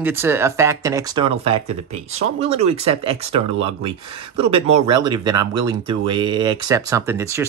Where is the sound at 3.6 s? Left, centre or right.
Centre.